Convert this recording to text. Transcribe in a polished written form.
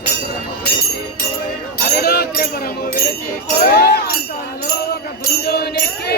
హరుడు త్రిపురము విరిచిపోయే. అంతలో ఒక గుండు నెక్కి.